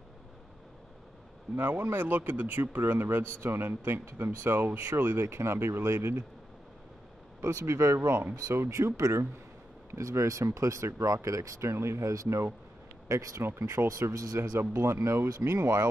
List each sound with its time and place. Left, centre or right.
1.6 s speech: right
5.2 s speech: right
7.4 s speech: right
8.1 s speech: right
8.6 s speech: right
13.4 s speech: right
14.6 s speech: right